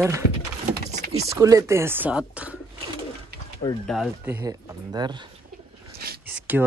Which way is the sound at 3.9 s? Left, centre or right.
Centre.